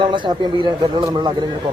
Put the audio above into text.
തവണ സ്നാപ്പ് ചെയ്യുമ്പോൾ ഈ വിരലുകൾ തമ്മിലുള്ള അകലം ഇങ്ങനെ.